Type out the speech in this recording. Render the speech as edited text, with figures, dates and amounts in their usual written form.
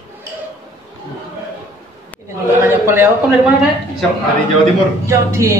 Ini juga nanya beliau, kamu dari mana, Dek? Siap, dari Jawa Timur. Jawa Timur.